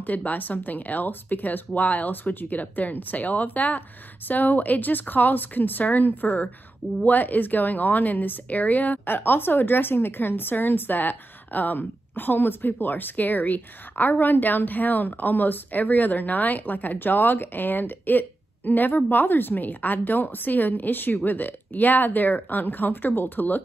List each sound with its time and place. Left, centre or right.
0.0 s a woman's voice: left